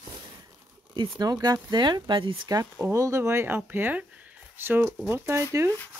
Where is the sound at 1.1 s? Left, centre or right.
Right.